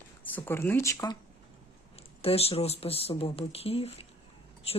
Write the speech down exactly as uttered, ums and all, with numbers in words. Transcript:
Цукорничка, теж розпис з обох боків.